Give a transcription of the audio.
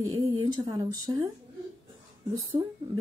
إيه ينشف على وشها. بصوا.